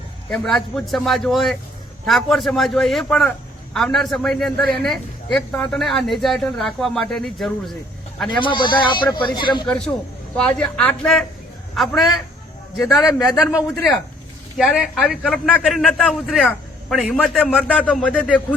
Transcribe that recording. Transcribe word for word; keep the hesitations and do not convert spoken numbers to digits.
એમ રાજપૂત સમાજ હોય, ઠાકોર સમાજ હોય, એ પણ આવનાર સમયની અંદર એને એક તાંતણે આ નેજા હેઠળ રાખવા માટેની જરૂર છે. અને એમાં બધા આપણે પરિશ્રમ કરશું તો આજે આટલે આપણે જે દાડે મેદાનમાં ઉતર્યા ત્યારે આવી કલ્પના કરી નતા ઉતર્યા, પણ હિંમતે મરદા તો મદદે ખુદ.